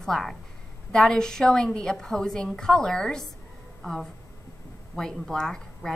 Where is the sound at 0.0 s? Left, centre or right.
Centre.